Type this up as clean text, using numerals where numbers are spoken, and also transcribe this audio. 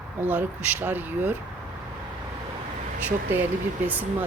Onları kuşlar yiyor. Çok değerli bir besin.